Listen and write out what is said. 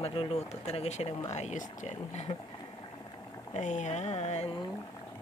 Maluluto talaga siya ng maayos dyan. Ayan.